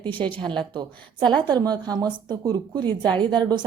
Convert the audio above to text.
अतिशय छान लागतो. चला तर मग हा मस्त कुरकुरीत जाळीदार डोसा.